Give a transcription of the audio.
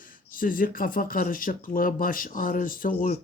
Sizi kafa karışıklığı, baş ağrısı, uyku